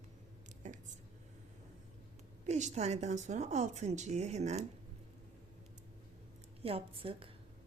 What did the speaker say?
Evet. 5 taneden sonra 6.yı hemen yaptık.